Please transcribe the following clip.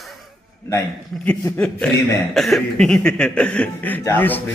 नहीं, फ्री में। जाको।